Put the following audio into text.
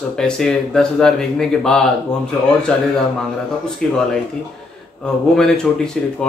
पैसे 10,000 भेजने के बाद वो हमसे और 40,000 मांग रहा था, उसकी कॉल आई थी। वो मैंने छोटी सी रिकॉर्ड।